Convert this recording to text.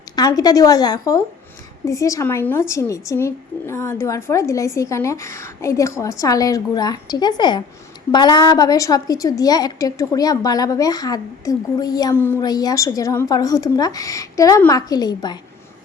আর কিতা দেওয়া যায় কও? দিছি সামান্য চিনি। চিনি দেওয়ার পরে দিলাইছি এখানে এই দেখো চালের গুঁড়া, ঠিক আছে? বালাভাবে সব কিছু দিয়া একটু একটু করিয়া বালাভাবে হাত গুড়াইয়া মুড়াইয়া যেরকম পারো তোমরা এটা মাখি লইবাই।